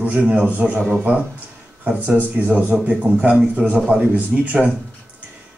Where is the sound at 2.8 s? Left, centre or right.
Right.